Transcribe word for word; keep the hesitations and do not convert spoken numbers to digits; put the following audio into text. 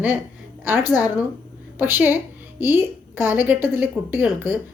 Arts ആയിരുന്നു. പക്ഷേ ഈ കാലഘട്ടത്തിലെ കുട്ടികൾക്ക്.